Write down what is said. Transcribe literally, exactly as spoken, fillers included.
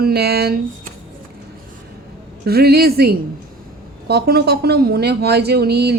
নেন। রিলিজিং, কখনো কখনো মনে হয় যে উনি।